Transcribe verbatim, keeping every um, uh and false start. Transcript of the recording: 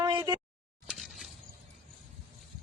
ఇది.